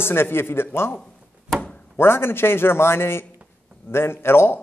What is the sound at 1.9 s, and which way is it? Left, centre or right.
A man's voice, left.